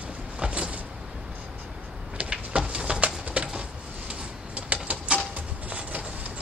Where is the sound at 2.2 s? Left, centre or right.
Centre.